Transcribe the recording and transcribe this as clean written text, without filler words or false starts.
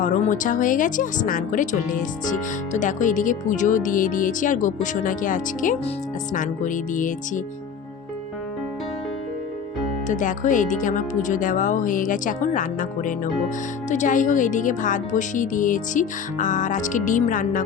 ঘরও মোছা হয়ে গেছে, আর স্নান করে চলে এসেছি। তো দেখো এদিকে পুজো দিয়ে দিয়েছি, আর গোপুসোনাকে আজকে স্নান করিয়ে দিয়েছি। তো দেখো এইদিকে আমার পুজো দেওয়াও হয়ে গেছে, এখন রান্না করে নেবো। তো যাই হোক, এইদিকে ভাত বসিয়ে দিয়েছি, আর আজকে ডিম রান্না।